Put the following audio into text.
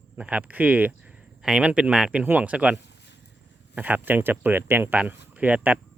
นะครับ คือ ให้มันเป็นหมากเป็นห่วงซะก่อน นะครับจึงจะเปิดแบ่งปันเพื่อตัด